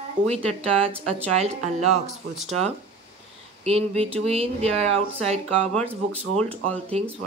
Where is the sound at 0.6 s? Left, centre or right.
Right.